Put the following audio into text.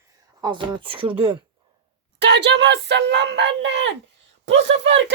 Ağzına tükürdüm. Kaçamazsın lan benden. Bu sefer.